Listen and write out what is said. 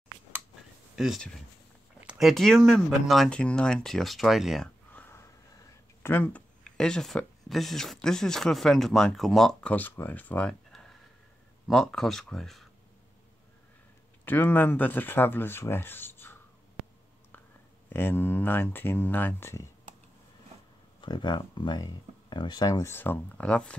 It is different. Yeah, do you remember 1990 Australia? Do you remember? This is for a friend of mine called Mark Cosgrove, right? Mark Cosgrove. Do you remember the Traveller's Rest in 1990? Probably about May, and we sang this song. I love